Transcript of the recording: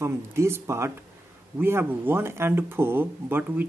From this part we have 1 and 4, but we